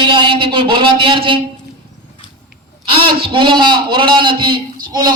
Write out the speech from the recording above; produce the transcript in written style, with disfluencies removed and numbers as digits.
અહીંયાથી કોઈ બોલવા તૈયાર છે? આ સ્કૂલોમાં ઓરડા નથી, સ્કૂલોમાં.